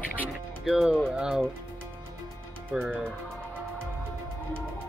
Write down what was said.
Go out for.